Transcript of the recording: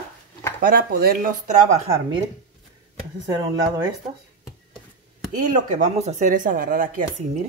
Para poderlos trabajar, miren. Vamos a hacer a un lado estos. Y lo que vamos a hacer es agarrar aquí así, miren.